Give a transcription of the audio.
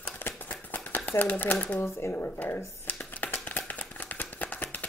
Seven of Pentacles in the reverse.